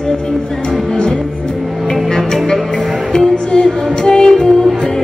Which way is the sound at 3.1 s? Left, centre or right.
Left.